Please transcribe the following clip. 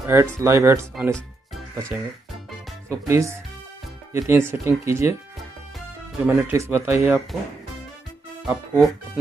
Ads, live ads आने से बचेंगे। तो प्लीज़ ये तीन सेटिंग कीजिए जो मैंने ट्रिक्स बताई है आपको। आपको अपने।